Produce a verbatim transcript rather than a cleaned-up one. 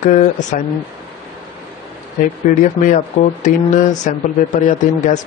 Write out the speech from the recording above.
Assign एक P D F में आपको तीन सैम्पल पेपर या तीन गैस।